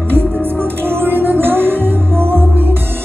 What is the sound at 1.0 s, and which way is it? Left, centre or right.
Music, right.